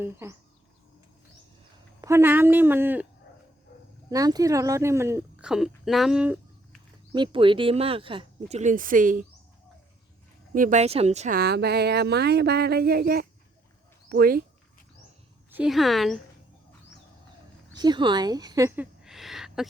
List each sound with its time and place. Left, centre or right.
0.0 s speech: centre
2.0 s speech: centre
4.1 s speech: centre
7.1 s speech: centre
10.5 s speech: right
15.5 s speech: centre
17.7 s speech: centre
19.0 s a sound: centre